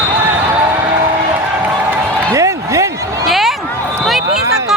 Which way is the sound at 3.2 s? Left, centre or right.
Centre.